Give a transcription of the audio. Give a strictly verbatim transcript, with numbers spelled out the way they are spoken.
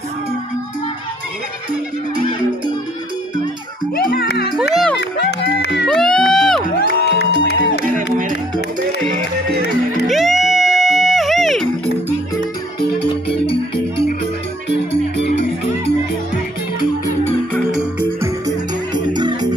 Wuh. Wuh. Hihi.